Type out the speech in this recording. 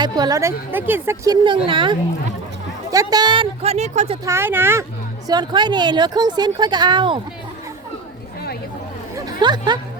เผื่อเราได้กินสักชิ้นหนึ่งนะ ยายแตนคนนี้คนสุดท้ายนะ ส่วนค่อยนี่เหลือครึ่งชิ้นค่อยก็เอา